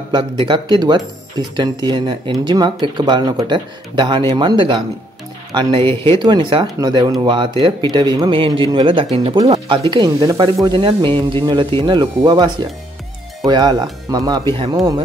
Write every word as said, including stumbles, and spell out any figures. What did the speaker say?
Plug දෙකක් යෙදුවත් piston තියෙන එන්ජිමක් එක්ක බලනකොට දහනය මන්දගාමී. අන්න ඒ හේතුව නිසා නොදැවුණු වාතය පිටවීම මේ එන්ජින් වල දකින්න පුළුවන්. අධික ඉන්ධන පරිභෝජනයත් මේ එන්ජින් වල තියෙන ලොකු අවාසියක්. ඔයාලා මම අපි හැමෝම.